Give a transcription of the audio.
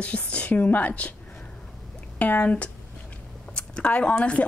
It's just too much. And I've honestly